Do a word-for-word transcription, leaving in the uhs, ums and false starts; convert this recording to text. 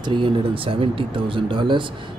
Three hundred and seventy thousand dollars.